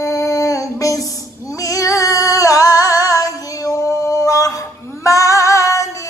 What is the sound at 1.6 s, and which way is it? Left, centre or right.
Female singing, left.